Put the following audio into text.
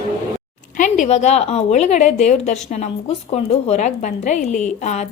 And ಇವಾಗ ಒಳಗಡೆ ದೇವ್ರ ದರ್ಶನನ ಮುಗಿಸ್ಕೊಂಡು ಹೊರಗೆ ಬಂದರೆ ಇಲ್ಲಿ.